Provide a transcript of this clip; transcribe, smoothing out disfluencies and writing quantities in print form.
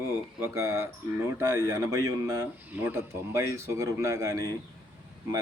ఒక 180 ఉన్నా 190 షుగర్ ఉన్నా కానీ.